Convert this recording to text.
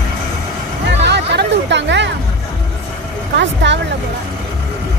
என்னடா திறந்து விட்டாங்க, காசு தேவையில்ல போல.